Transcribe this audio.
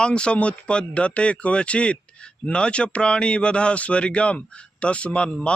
সমুৎপদ্যতে ক্বচিৎ ন চ প্রাণীবধ স্বর্গম তস্মান্।